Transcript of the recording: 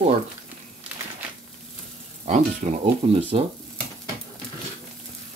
Pork. I'm just going to open this up.